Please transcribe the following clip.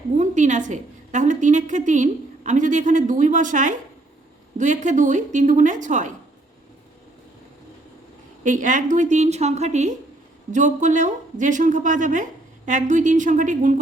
গুণ 3 আছে, তাহলে 3 একে 3, আমি যদি এখানে 2 বসাই, 2 একে 2, 3 দুগুণে 6। এই 1 2 3 সংখ্যাটি যোগ করলেও যে সংখ্যা পাওয়া যাবে, 1 2 3 সংখ্যাটি গুণ।